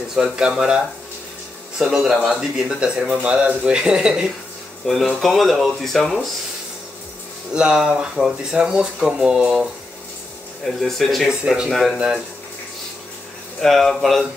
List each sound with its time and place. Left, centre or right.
0.1 s speech: centre
1.8 s speech: centre
4.8 s speech: centre
7.5 s speech: centre
10.6 s speech: centre
13.6 s speech: centre